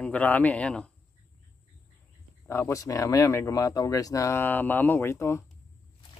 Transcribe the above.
Yung gurami, ayan oh. Tapos maya maya may gumataw guys na mamaw ito.